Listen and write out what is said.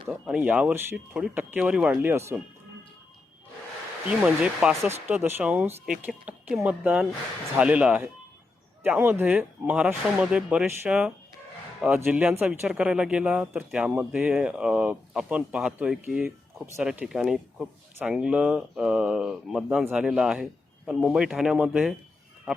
आणि यावर्षी थोडी टक्केवारी वाढली असून ती म्हणजे 65.11% मतदान झालेलं आहे. त्यामध्ये महाराष्ट्रामध्ये बऱ्याचशा जिल्ह्यांचा विचार करायला गेला तर त्यामध्ये आपण पाहतोय की खूप साऱ्या ठिकाणी खूप चांगलं मतदान झालेलं आहे. पण मुंबई ठाण्यामध्ये.